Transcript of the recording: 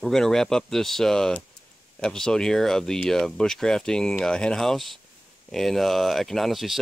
We're going to wrap up this episode here of the bushcrafting hen house, and I can honestly